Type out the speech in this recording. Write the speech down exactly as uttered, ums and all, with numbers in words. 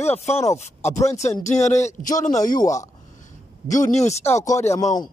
Woyɛ fan of aberanteɛ din de Jordan Ayew a, good news ɛrekɔ de ama wo.